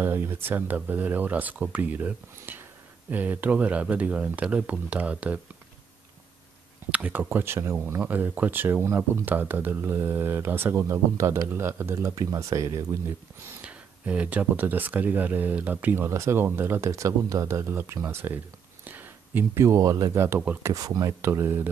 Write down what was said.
Iniziando a vedere ora, a scoprire, troverà praticamente le puntate. Ecco, qua ce n'è uno, qua c'è una puntata della seconda puntata della prima serie, quindi già potete scaricare la prima, la seconda e la terza puntata della prima serie. In più ho allegato qualche fumetto.